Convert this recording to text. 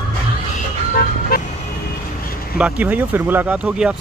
बाकी भाइयों फिर मुलाकात होगी आपसे।